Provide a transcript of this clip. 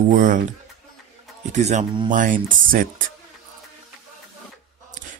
World. It is a mindset.